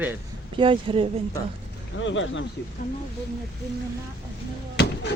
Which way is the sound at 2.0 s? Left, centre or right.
Left.